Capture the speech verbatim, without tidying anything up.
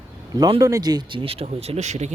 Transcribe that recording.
লন্ডনে যে জিনিসটা হয়েছিল সেটা।